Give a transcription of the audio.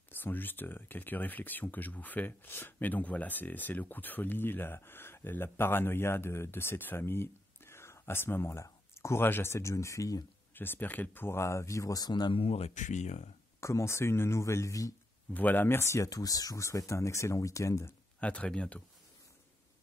Ce sont juste quelques réflexions que je vous fais. Mais donc voilà, c'est le coup de folie, la paranoïa de cette famille à ce moment-là. Courage à cette jeune fille. J'espère qu'elle pourra vivre son amour et puis commencer une nouvelle vie. Voilà, merci à tous. Je vous souhaite un excellent week-end. À très bientôt.